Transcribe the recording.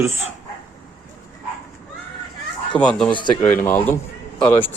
Kumandamızı tekrar elime aldım. Araç.